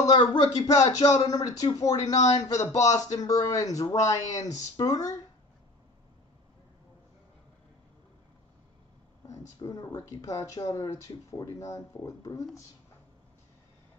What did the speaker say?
Rookie patch auto number 249 for the Boston Bruins, Ryan Spooner. Ryan Spooner, rookie patch auto to 249 for the Bruins.